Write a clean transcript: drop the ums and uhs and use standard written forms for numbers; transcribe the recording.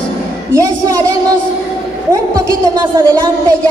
Y eso haremos un poquito más adelante.